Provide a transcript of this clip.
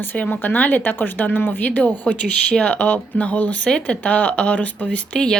На своєму каналі. Також в даному відео хочу ще наголосити та розповісти, як